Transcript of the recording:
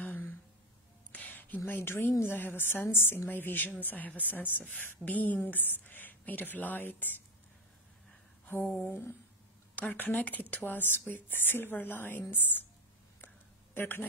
In my dreams, I have a sense, in my visions, I have a sense of beings made of light who are connected to us with silver lines. They're connected.